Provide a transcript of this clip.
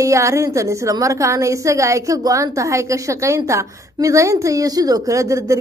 Arrintan islamarkaana isaga ay ka go-an tahay ka shaqaynta midaynta iyo sidoo kale dardar.